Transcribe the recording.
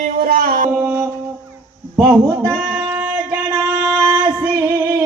बहुत जनासी.